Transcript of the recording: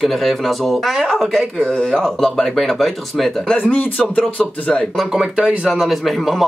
kunnen geven en zo. En ja, kijk, ja, vandaag ben ik bijna buiten gesmeten. En dat is niets om trots op te zijn. Dan kom ik thuis en dan is mijn mama